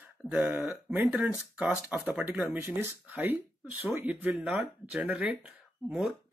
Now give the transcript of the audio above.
The maintenance cost of the particular machine is high, so it will not generate more.